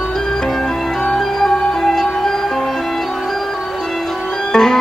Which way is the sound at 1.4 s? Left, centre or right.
Centre.